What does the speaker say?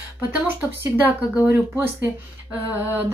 Потому что всегда, как говорю, после